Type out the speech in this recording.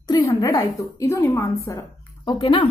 300 ಆಯ್ತು. ಇದು ನಿಮ್ಮ ಆನ್ಸರ್, ಓಕೆನಾ?